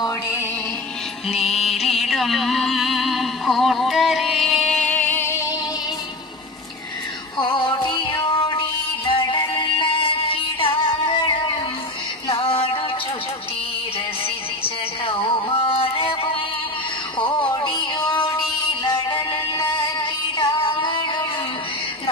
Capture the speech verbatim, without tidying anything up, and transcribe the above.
നേരിടും കൂട്ടരേ. ഓടിയോടി നടന്ന കിടാങ്ങളും നാടു ചുറ്റി രസിച്ച കൗമാരവും ഓടിയോടി നടന്ന കിടാങ്ങളും.